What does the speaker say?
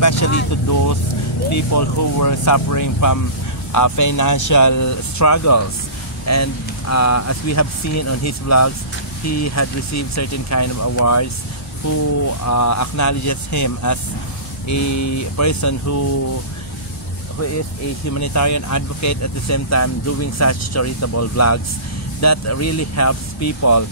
Especially to those people who were suffering from financial struggles. And as we have seen on his vlogs, he had received certain kind of awards who acknowledges him as a person who is a humanitarian advocate, at the same time doing such charitable vlogs that really helps people.